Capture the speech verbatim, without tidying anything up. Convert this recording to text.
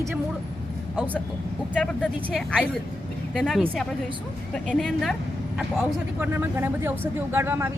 જે મૂળ ઔષધ ઉપચાર પદ્ધતિ છે આયુર્વેદ, તેના વિશે આપણે જોઈશું. તો એની અંદર આ ઔષધિ કોર્નરમાં ઘણા બધી ઔષધિઓ ઉગાડવામાં આવી.